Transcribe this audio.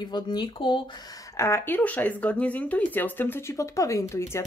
Wodniku, i ruszaj zgodnie z intuicją, z tym, co ci podpowie intuicja.